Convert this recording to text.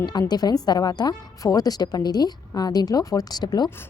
అంతే ఫ్రెండ్స్. తర్వాత fourth step అండి ఇది. దీంట్లో ఫోర్త్ స్టెప్లో.